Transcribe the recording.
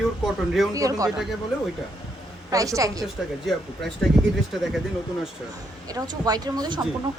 Pure cotton, rayon cotton যেটাকে বলে ওইটা। প্রাইসটা কি? 50 টাকা। জি আপু, প্রাইসটা কি? এই ড্রেসটা দেখা দিই, নতুন আসছে। এটা হচ্ছে হোয়াইটের মধ্যে সম্পূর্ণ।